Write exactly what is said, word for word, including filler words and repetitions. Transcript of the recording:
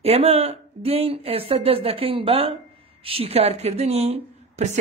ئێمە دێین ئێستا دەست دەکەین بە شیکارکردنی.